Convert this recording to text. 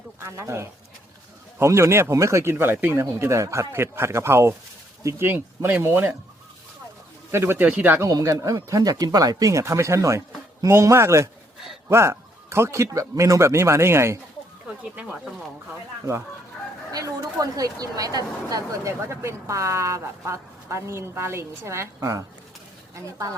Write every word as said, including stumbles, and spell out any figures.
ทุกอันนั่นแหละ ผมอยู่เนี่ยผมไม่เคยกินปลาไหลปิ้งนะผมกินแต่ผัดเผ็ดผัดกะเพราจริงๆไม่ได้โม้เนี่ย ก็ดูว่าเจอชิดาก็งงเหมือนกันเอ้ยฉันอยากกินปลาไหลปิ้งอ่ะทำให้ฉันหน่อย งงมากเลย ว่าเขาคิดแบบเมนูแบบนี้มาได้ไง เขาคิดในหัวสมองเขา เหรอ ไม่รู้ทุกคนเคยกินไหมแต่แต่ส่วนใหญ่ก็จะเป็นปลาแบบปลาปลานิลปลาเหลงใช่ไหม อ่า อันนี้ปลาไหล